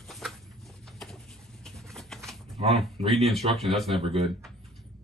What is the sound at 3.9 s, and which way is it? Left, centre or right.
Speech, centre.